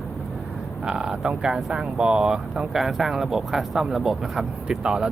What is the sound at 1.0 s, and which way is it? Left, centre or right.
Speech, centre.